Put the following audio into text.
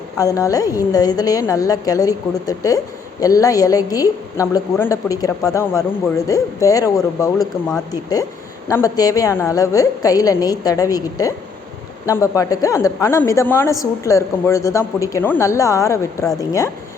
அதனால் இந்த இதுலேயே நல்லா கிளறி கொடுத்துட்டு எல்லாம் இலகி நம்மளுக்கு உருண்டை பிடிக்கிற பதம் வரும் பொழுது வேறு ஒரு பவுலுக்கு மாற்றிட்டு நம்ம தேவையான அளவு கையில் நெய் தடவிக்கிட்டு நம்ம பாட்டுக்கு அந்த ஆனால் மிதமான சூட்டில் இருக்கும் பொழுது தான் பிடிக்கணும். நல்லா ஆற விட்டுறாதீங்க.